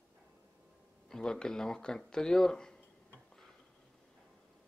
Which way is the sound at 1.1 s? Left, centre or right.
Centre.